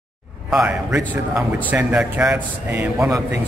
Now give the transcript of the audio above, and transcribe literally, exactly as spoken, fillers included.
Hi, I'm Richard. I'm with Send Our Cats, and one of the things